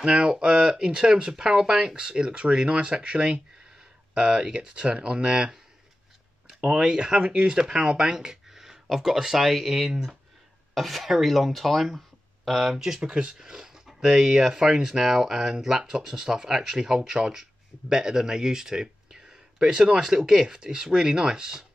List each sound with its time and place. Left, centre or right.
0.0 s speech: right
8.0 s a sound: centre
9.0 s speech: centre
12.7 s speech: centre